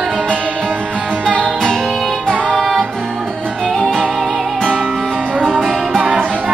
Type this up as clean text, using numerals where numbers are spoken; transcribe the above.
になりたくて飛び出した。